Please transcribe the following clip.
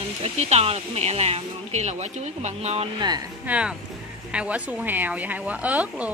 Quả chuối to là của mẹ làm, còn kia là quả chuối của bạn Mon nè, ha. Hai quả su hào và hai quả ớt luôn.